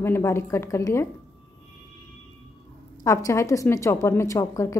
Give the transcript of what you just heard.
मैंने बारीक कट कर लिया है। आप चाहे तो इसमें चॉपर में चॉप करके।